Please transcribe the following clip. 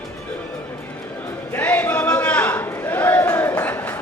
జై బాబా.